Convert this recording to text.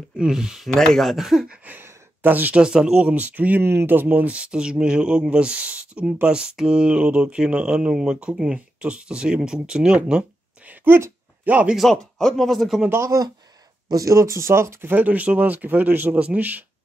Na egal. Dass ich das dann auch im Stream, dass ich mir hier irgendwas umbastel oder keine Ahnung, mal gucken, dass das eben funktioniert, ne? Gut, ja, wie gesagt, haut mal was in die Kommentare, was ihr dazu sagt. Gefällt euch sowas, gefällt euch sowas nicht?